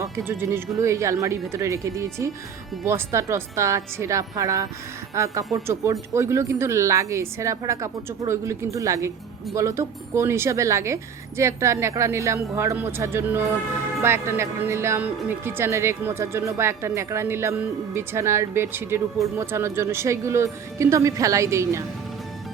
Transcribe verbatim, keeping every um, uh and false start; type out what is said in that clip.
কিছু জিনিসগুলো এই আলমারির ভেতরে রেখে দিয়েছি। বস্তা টস্তা, ছেঁড়া ফাড়া কাপড় চোপড় ওইগুলো কিন্তু লাগে, ছেঁড়া ফাড়া কাপড় চোপড় ওইগুলো কিন্তু লাগে। বলো তো কোন হিসাবে লাগে? যে একটা ন্যাকড়া নিলাম ঘর মোছার জন্য, বা একটা ন্যাকড়া নিলাম কিচেনের রেক মোছার জন্য, বা একটা ন্যাকড়া নিলাম বিছানার বেডশিটের উপর মোছানোর জন্য, সেইগুলো কিন্তু আমি ফেলাই দেই না।